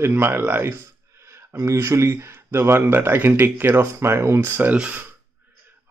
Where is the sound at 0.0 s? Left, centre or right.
Right.